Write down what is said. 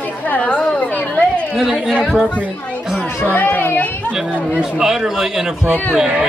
Another inappropriate song title for an anniversary. Utterly inappropriate.